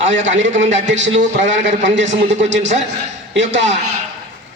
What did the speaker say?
ఆ యొక్క అనేక మంది అధ్యక్షులు, ప్రధాన గారు పనిచేసి ముందుకు వచ్చింది సార్. ఈ యొక్క.